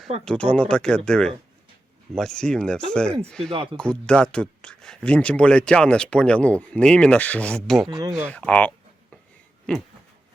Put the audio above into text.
Тут воно таке, диви. Масивне Та, ну, в все. Принципі, да, тут. Куда тут? Він тим більше тянеш, поняв, ну, не именно ж в бок, Ну да. а. Ну,